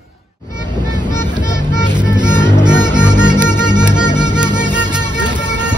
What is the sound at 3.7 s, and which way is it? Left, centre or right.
Music, centre.